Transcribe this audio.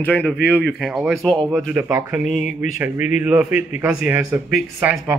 Enjoying the view, you can always walk over to the balcony, which I really love it because it has a big size balcony.